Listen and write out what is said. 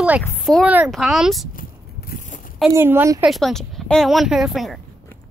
Like 4 in her palms, and then one her splinter, and then one her finger.